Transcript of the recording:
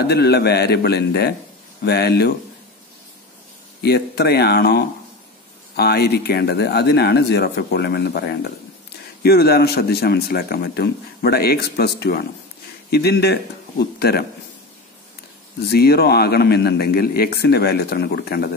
അതിലുള്ള വേരിയബിളിന്റെ വാല്യൂ എത്രയാണോ ആയിരിക്കേണ്ടത് അതിനാണ് zero of A polynomial എന്ന് പറയേണ്ടത്. ഈ ഒരു ഉദാഹരണം ശ്രദ്ധിച്ചാൽ മനസ്സിലാക്കാൻ പറ്റും. ഇവിടെ x plus 2 ആണ്. ഇതിന്റെ ഉത്തരം 0 ആകണമെന്നുണ്ടെങ്കിൽ എക്സിന്റെ വാല്യൂ എത്രയാണ് കൊടുക്കേണ്ടത്?